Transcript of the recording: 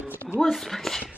Господи.